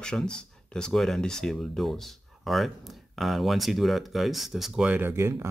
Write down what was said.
Options, just go ahead and disable those. All right, and once you do that, guys, just go ahead again.